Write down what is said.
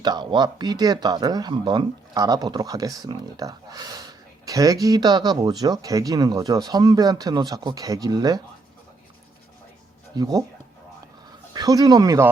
다와 삐대다를 한번 알아보도록 하겠습니다. 개기다가 뭐죠? 개기는 거죠. 선배한테 너 자꾸 개길래? 이거? 표준어입니다.